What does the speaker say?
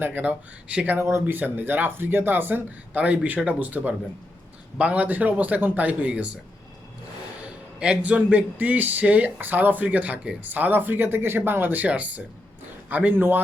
না কেন, সেখানে কোনো বিচার নেই। যারা আফ্রিকাতে আছেন তারা এই বিষয়টা বুঝতে পারবেন। বাংলাদেশের অবস্থা এখন তাই হয়ে গেছে। একজন ব্যক্তি সেই সাউথ আফ্রিকা থাকে, সাউথ আফ্রিকা থেকে সে বাংলাদেশে আসছে। আমি নোয়া।